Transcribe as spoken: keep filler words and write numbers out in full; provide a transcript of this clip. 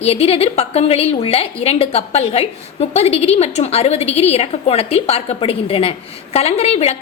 எதிரெதிர் பக்கங்களில் உள்ள இரண்டு கப்பல்கள் முப்பது டிகிரி மற்றும் அறுபது டிகிரி இறக்க கோணத்தில் பார்க்கப்படுகின்றன. கலங்கரை விளக்க.